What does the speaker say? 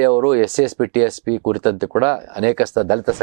ಅವರು SC SP TSP ಕುರಿತಂತೆ ಕೂಡ ಅನೇಕ ದಲಿತ.